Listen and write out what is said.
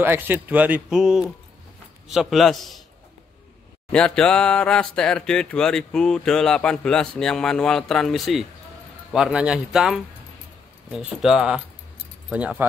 Exceed 2011. Ini ada Rush TRD 2018, ini yang manual transmisi. Warnanya hitam. Ini sudah banyak.